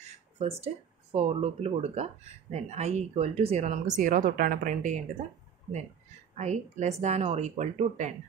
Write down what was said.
First for ലൂപ്പിൽ കൊടുക്കുക. Then I equal to 0, നമുക്ക് 0 തൊട്ടാണ് പ്രിൻറ്റ് ചെയ്യേണ്ടത്. Then I less than or equal to 10.